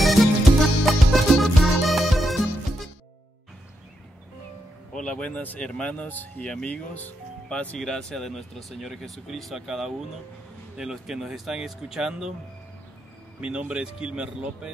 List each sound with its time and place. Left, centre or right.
0.0 s music: centre
4.9 s speech: centre
6.4 s speech: centre
7.8 s speech: centre
13.4 s speech: centre